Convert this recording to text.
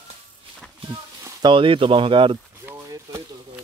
Todito vamos a quedar.